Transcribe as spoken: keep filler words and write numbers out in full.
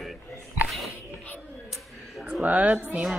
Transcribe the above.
Club sandwich.